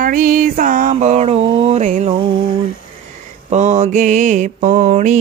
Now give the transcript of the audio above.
સાંભળો રે લોલ, પગે પડી.